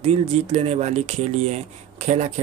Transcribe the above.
दिल जीत लेने वाली खेल ये खेला।